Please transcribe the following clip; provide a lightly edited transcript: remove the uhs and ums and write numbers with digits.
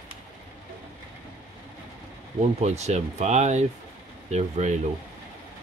1.75, they're very low.